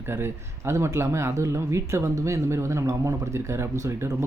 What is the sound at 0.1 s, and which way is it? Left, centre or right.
Speech, right.